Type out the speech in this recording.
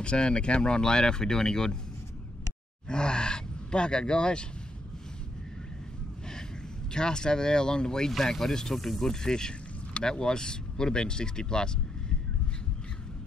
Turn the camera on later if we do any good. Ah, bugger, guys. Cast over there along the weed bank. I just took a good fish. That would have been 60 plus.